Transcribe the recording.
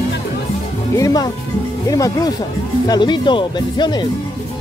Irma Cruz, saludito, bendiciones.